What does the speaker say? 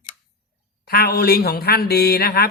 ถ้า O-ring ของท่านดีนะครับ